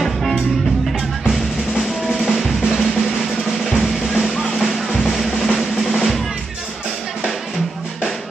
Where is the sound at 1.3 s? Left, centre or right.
Centre.